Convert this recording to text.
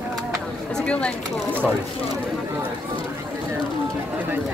There's a girl named Sorry.